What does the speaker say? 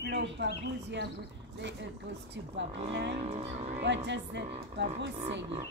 Blow bubbles, yeah, it goes to bubble land. What does the bubble say?